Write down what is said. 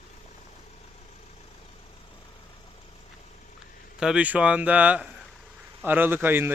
Tabii şu anda Aralık ayında.